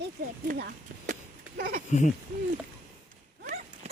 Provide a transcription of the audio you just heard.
เกิดจริงเหรอ?